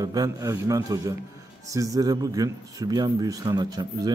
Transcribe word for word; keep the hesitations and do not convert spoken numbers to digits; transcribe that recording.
Ben Ercüment Hoca. Sizlere bugün sübyan büyüsünü anlatacağım.